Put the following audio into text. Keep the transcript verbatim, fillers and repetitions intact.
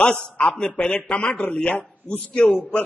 बस आपने पहले टमाटर लिया, उसके ऊपर।